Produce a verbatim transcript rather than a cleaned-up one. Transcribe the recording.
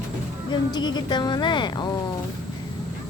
이게 움직이기 때문에 어.